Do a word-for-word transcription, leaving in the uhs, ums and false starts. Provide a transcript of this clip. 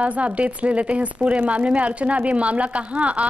ताज़ा अपडेट्स ले लेते हैं इस पूरे मामले में। अर्चना, अब ये मामला कहाँ?